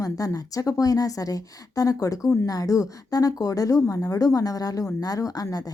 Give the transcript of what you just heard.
అంతా నచ్చకపోయినా సరే తన కొడుకు ఉన్నాడు, తన కోడలు, మనవడు, మనవరాలు ఉన్నారు అన్న.